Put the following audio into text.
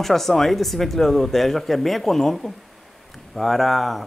Demonstração aí desse ventilador Tesla, que é bem econômico para